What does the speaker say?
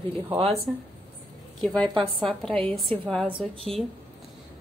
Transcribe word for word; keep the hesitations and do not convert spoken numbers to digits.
Rosa, que vai passar para esse vaso aqui.